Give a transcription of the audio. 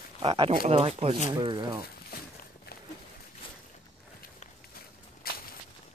I don't really like poison ivy. Cleared out.